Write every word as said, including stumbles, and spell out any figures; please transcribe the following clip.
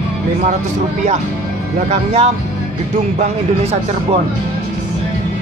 lima ratus rupiah. Belakangnya Gedung Bank Indonesia Cirebon.